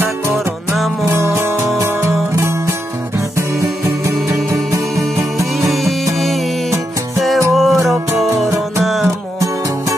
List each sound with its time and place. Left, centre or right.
1.0 s music: right
6.1 s music: centre
7.5 s music: centre